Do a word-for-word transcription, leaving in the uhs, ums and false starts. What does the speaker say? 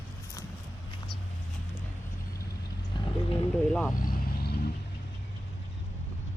บริเวณโดยรอบ